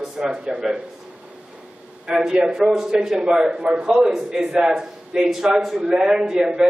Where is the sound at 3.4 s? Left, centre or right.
Right.